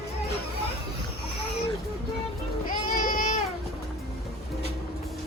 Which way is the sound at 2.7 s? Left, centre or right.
Left.